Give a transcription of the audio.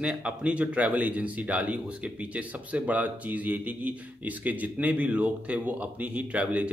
ने अपनी जो ट्रैवल एजेंसी डाली उसके पीछे सबसे बड़ा चीज़ ये थी कि इसके जितने भी लोग थे वो अपनी ही ट्रैवल।